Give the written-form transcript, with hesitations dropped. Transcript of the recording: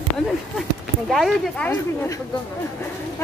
Nag-ayo jud, ayo jud nga pugong.